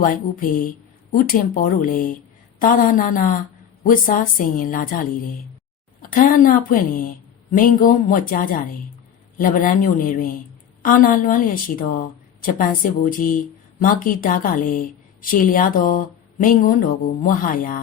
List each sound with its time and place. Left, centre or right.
0.0 s a woman's voice: left